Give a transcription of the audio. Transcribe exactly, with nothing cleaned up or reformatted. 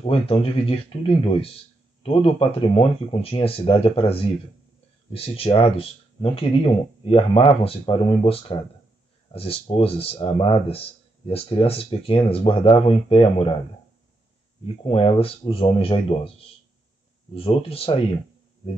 Ou então dividir tudo em dois, todo o patrimônio que continha a cidade aprazível. Os sitiados não queriam e armavam-se para uma emboscada. As esposas, amadas e as crianças pequenas guardavam em pé a muralha, e com elas os homens já idosos. Os outros saíam.